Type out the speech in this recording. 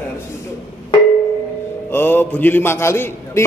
Oh, bunyi 5 kali.